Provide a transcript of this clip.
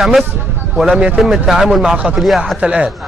مصر ولم يتم التعامل مع قاتليها حتى الآن.